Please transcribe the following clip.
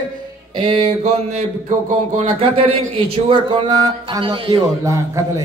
Con la Catherine y Sugar con la... Ah, no, digo, la Cataleya.